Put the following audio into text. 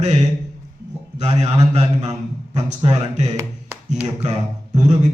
దాని ఆనందాన్ని మనం పంచుకోవాలంటే ఈ యొక్క పూర్వ.